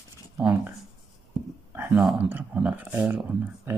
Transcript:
Donc حنا نضرب هنا في R وهنا في.